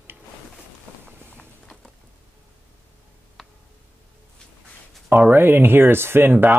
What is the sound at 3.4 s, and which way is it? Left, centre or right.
Tick, centre.